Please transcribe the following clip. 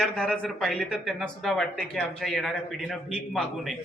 विचारधारा जर पाहिली तर त्यांना सुद्धा वाटते की आमच्या येणाऱ्या पिढीनं भीक मागू नये.